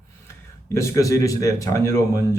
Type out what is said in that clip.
예수께서 이르시되 자녀로 먼저.